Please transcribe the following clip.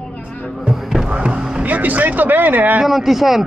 Io ti sento bene, eh. Io non ti sento.